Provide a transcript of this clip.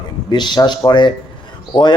বিশ্বাস করে।